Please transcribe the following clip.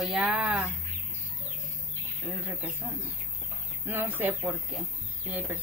Ya el requesón, no sé por qué. Si hay personas.